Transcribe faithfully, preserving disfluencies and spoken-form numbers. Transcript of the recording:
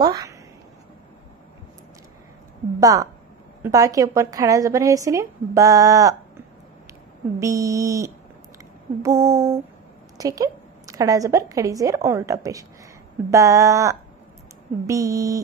बा, बा के ऊपर खड़ा ज़बर है इसलिए बा, बी, बू। ठीक है, खड़ा ज़बर खड़ी ज़ेर और उल्टा पेश, बा, बी।